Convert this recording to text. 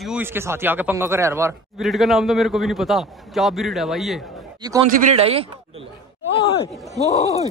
You इसके साथ ही आके पंगा करे हर बार। ब्रीड का नाम तो मेरे को भी नहीं पता, क्या ब्रीड है भाई ये कौन सी ब्रीड है ये? ओए, ओए।